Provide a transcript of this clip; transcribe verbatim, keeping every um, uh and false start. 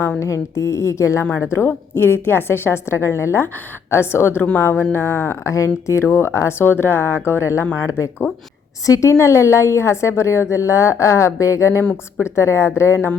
ಮಾವನ ಹೆಂಡತಿ ಹೀಗೆಲ್ಲ ಮಾಡಿದ್ರು. ಈ ರೀತಿ ಹಸೆ ಶಾಸ್ತ್ರಗಳನ್ನೆಲ್ಲ ಸೋದ್ರ ಮಾವನ ಹೆಂಡ್ತಿರು, ಸೋದರ ಆಗೋರೆಲ್ಲ ಮಾಡಬೇಕು. ಸಿಟಿನಲ್ಲೆಲ್ಲ ಈ ಹಸೆ ಬರೆಯೋದೆಲ್ಲ ಬೇಗನೆ ಮುಗಿಸ್ಬಿಡ್ತಾರೆ. ಆದರೆ ನಮ್ಮ.